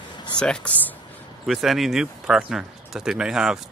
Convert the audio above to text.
sex with any new partner that they may have.